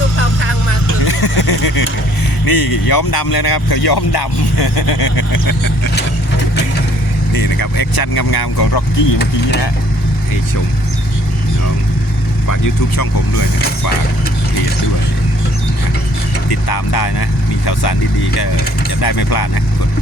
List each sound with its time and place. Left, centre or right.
0.2 s vehicle: left
1.0 s a sound: left
2.4 s speech: left
7.3 s speech: left
12.5 s speech: left
16.5 s speech: left
18.9 s speech: left